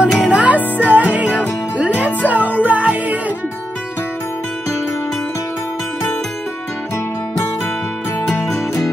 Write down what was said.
And I say, it's alright.